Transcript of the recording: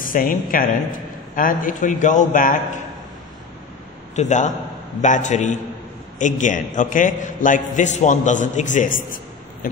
Same current, and it will go back to the battery again, okay? Like this one doesn't exist.